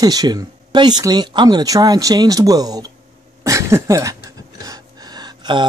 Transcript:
Basically, I'm going to try and change the world.